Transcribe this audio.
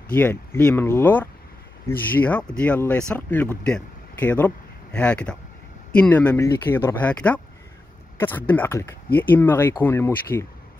ديال اليمين اللور للجهة ديال اليسار للقدام، كيضرب هكذا. إنما ملي كيضرب هكذا كتخدم عقلك، يا اما غيكون المشكل.